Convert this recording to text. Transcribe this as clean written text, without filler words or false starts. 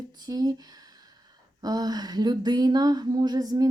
Житті. Людина може змінити.